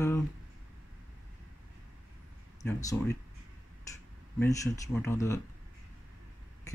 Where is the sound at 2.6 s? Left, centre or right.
Centre.